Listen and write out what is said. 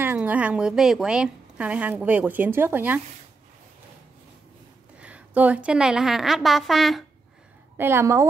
Hàng mới về của em. Hàng này hàng về của chiến trước rồi nhá. Rồi, trên này là hàng át 3 pha. Đây là mẫu.